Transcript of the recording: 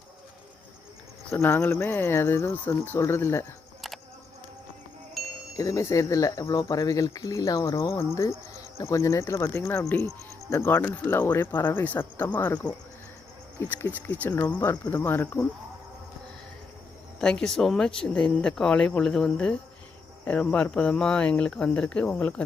So நாங்களுமே அது எதுவும் சொல்கிறதில்ல, எதுவுமே செய்கிறதில்ல. எவ்வளோ பறவைகள், கிளிலாம் வரும். வந்து இன்னும் கொஞ்ச நேரத்தில் பார்த்திங்கன்னா அப்படி இந்த கார்டன் ஃபுல்லாக ஒரே பறவை சத்தமாக இருக்கும். கிச் கிச் கிச்சுன்னு ரொம்ப அற்புதமாக இருக்கும். Thank you so much. இந்த காலை பொழுது வந்து ரொம்ப அற்புதமாக எங்களுக்கு வந்திருக்கு. உங்களுக்கு.